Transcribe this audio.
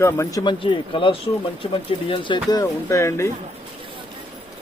మంచి మంచి కలర్స్, మంచి మంచి డిజైన్స్ అయితే ఉంటాయండి.